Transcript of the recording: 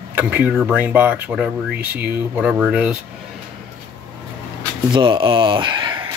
Computer, brain box, whatever, ECU, whatever it is. The